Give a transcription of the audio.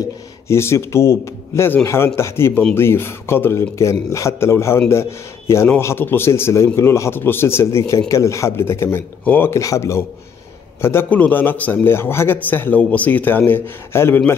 يسيب طوب. لازم الحيوان تحتيه يبقى نظيف قدر الإمكان، حتى لو الحيوان ده يعني هو حاطط له سلسلة، يمكن لولا حاطط له السلسلة دي كان كل الحبل ده كمان، هو واكل حبل اهو. فده كله ده نقص أملاح، وحاجات سهلة وبسيطة يعني قالب الملح.